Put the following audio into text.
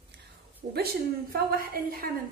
وباش نفوح اللحم.